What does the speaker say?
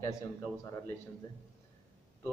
कैसे उनका वो सारा रिलेशन है। तो।